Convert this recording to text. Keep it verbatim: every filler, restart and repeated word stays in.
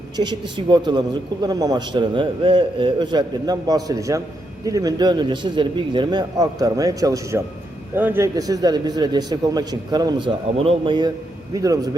Çeşitli sigortalarımızın kullanım amaçlarını ve e, özelliklerinden bahsedeceğim. Dilimin döndüğünce sizlere bilgilerimi aktarmaya çalışacağım. Öncelikle sizler de bizlere destek olmak için kanalımıza abone olmayı, videomuzu